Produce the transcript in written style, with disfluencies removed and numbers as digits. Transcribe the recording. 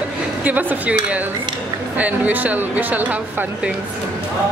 Give us a few years and we shall have fun things.